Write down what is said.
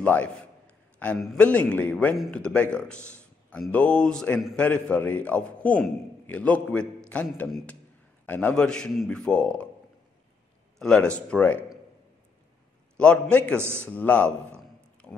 Life and willingly went to the beggars and those in periphery of whom he looked with contempt and aversion before. Let us pray. Lord, make us love.